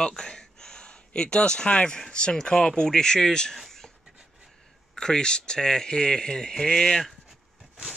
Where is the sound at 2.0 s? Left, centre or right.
Centre.